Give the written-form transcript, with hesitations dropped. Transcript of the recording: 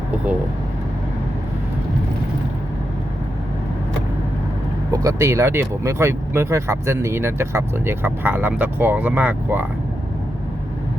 โอ้โห ปกติแล้วเดี๋ยวผมไม่ค่อยขับเส้นนี้นะจะขับส่วนใหญ่ขับผ่านลำตะคองซะมากกว่า